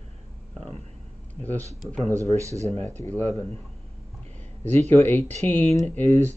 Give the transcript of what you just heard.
From those verses in Matthew 11. Ezekiel 18 is